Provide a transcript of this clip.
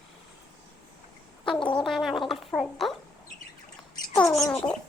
കണ്ടില്ലേ, ഇതാണ് അവരുടെ ഫുഡ്. തേനരി.